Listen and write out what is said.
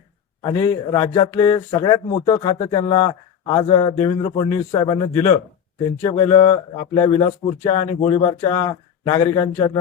आणि राज्यातले सगळ्यात मोठं खातं त्यांना आज देवेंद्र फडणवीस साहेबांना दिलं. त्यांचे पहिलं आपल्या विलासपूरच्या आणि गोळीबारच्या नागरिकांच्या.